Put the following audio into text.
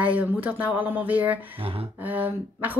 Moet dat nou allemaal weer? Aha. Maar goed.